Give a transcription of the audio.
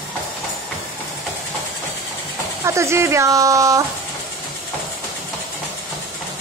あと10秒。